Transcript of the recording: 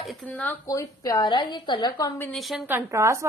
इतना कोई प्यारा ये colour combination contrast.